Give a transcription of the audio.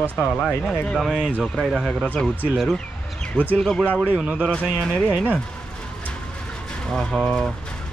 अवस्था होला होइन, एकदमै झोक्राइराखेको रहेछ हुचिलहरू। हुचिलको बुढाबुढी हुनुहुँदो रहेछ यहाँनिर होइन। अह।